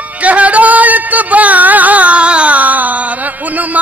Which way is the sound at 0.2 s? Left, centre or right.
Right.